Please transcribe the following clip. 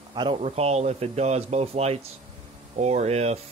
I don't recall if it does both lights or if